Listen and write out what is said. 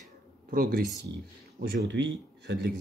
Progressive. Aujourd'hui, في هاد.